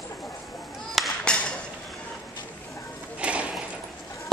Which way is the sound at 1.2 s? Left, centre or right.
Centre.